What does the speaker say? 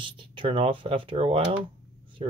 Just turn off after a while.